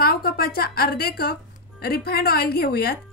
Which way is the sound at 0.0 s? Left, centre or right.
Left.